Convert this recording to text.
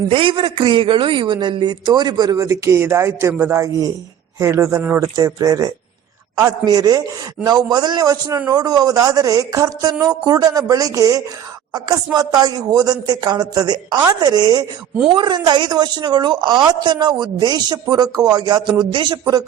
ದೇವರ ಕ್ರಿಯೆಗಳು ಇವನಲ್ಲಿ ತೋರಿ ಬರುವುದಕ್ಕೆ ಇದಾಯಿತು ಎಂಬುದಾಗಿ ಹೇಳುವುದನ್ನು ನೋಡುತ್ತೇವೆ ಪ್ರಿಯರೇ. ಆತ್ಮೀಯರೇ, ನಾವು ಮೊದಲನೇ ವಚನ ನೋಡುವುದಾದರೆ ಕರ್ತನು ಕುರುಡನ ಬಳಿಗೆ ಅಕಸ್ಮಾತ್ತಾಗಿ ಹೋದಂತೆ ಕಾಣುತ್ತದೆ. ಆದರೆ 3ರಿಂದ 5 ವಚನಗಳು ಆತನ ಉದ್ದೇಶಪೂರ್ವಕವಾಗಿ.